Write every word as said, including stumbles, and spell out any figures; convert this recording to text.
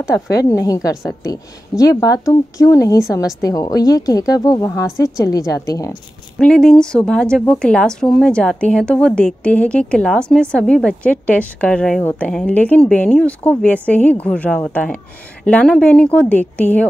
Affair नहीं कर सकती, ये बात तुम क्यों नहीं समझते हो। और ये कहकर वो वहाँ से चली जाती हैं। अगले दिन सुबह जब वो क्लासरूम में जाती हैं तो वो देखती है कि क्लास में सभी बच्चे टेस्ट कर रहे होते हैं, लेकिन बेनी उसको वैसे ही घूर रहा होता है। लाना बेनी को देखती है।